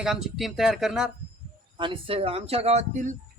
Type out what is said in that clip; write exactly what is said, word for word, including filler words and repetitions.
एक आमची टीम तयार करणार आणि स आमच्या गावातील.